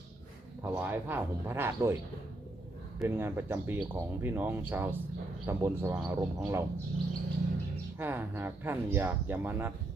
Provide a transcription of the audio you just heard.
ถวายผ้าห่มพระธาตุด้วย เป็นงานประจำปีของพี่น้องชาวตำบลสว่างอารมณ์ของเรา ถ้าหากท่านอยากจะมานัด